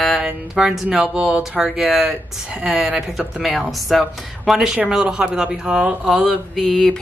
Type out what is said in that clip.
Barnes & Noble, Target, and I picked up the mail. So I wanted to share my little Hobby Lobby haul. All of the